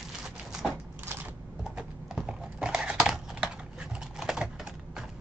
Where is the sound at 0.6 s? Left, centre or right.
Centre.